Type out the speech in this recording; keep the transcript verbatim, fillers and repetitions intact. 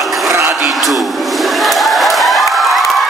Raditu.